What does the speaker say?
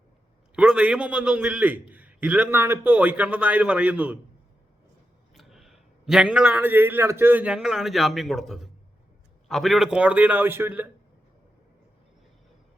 ഇവിടെ നിയമമൊന്നൊന്നില്ലേ? ഇല്ലെന്നാണിപ്പോൾ ഇക്കണ്ടൻ നായർ പറയുന്നത്. ഞങ്ങളാണ് ജയിലിൽ അടച്ചത്, ഞങ്ങളാണ് ജാമ്യം കൊടുത്തത്. അപ്പം ഇവിടെ കോടതിയുടെ ആവശ്യമില്ല.